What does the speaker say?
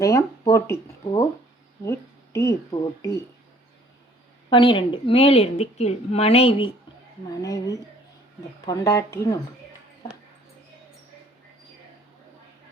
பந்தயம் போட்டி, போ டி போட்டி. 12 மேலிருந்து கீழ். மனைவி, மனைவி, இந்த பொண்டாட்டின்னு வரும்.